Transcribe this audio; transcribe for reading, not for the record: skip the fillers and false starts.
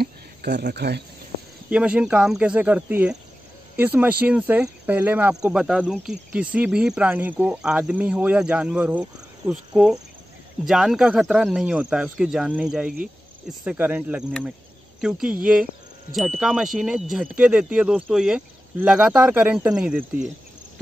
कर रखा है। ये मशीन काम कैसे करती है, इस मशीन से पहले मैं आपको बता दूं कि किसी भी प्राणी को, आदमी हो या जानवर हो, उसको जान का खतरा नहीं होता है, उसकी जान नहीं जाएगी इससे करंट लगने में, क्योंकि ये झटका मशीन है, झटके देती है दोस्तों, ये लगातार करंट नहीं देती है।